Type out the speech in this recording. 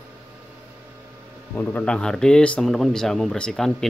Untuk tentang harddisk, teman-teman bisa membersihkan pin.